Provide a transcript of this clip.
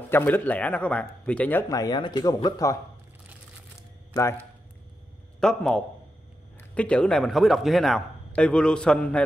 100 ml lẻ đó các bạn, vì chai nhớt này nó chỉ có 1 lít thôi. Đây, top 1. Cái chữ này mình không biết đọc như thế nào, Evolution hay.